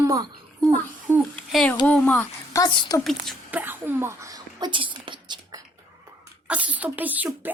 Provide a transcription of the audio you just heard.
Hu hu he homa. Pasto pichu homa. What is the? Asto.